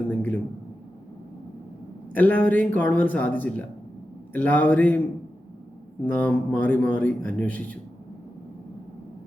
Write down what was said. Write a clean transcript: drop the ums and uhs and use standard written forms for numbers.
എങ്കിലും എല്ലാവരെയും കാണുവാൻ സാധിച്ചില്ല. എല്ലാവരെയും നാം മാറി മാറി അന്വേഷിച്ചു.